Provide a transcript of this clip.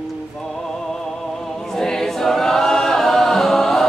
Move on. These days are